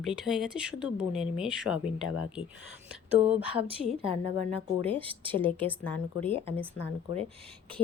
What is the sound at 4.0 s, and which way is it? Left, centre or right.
A woman's voice, right.